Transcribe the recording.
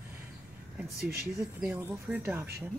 And Sushi's available for adoption.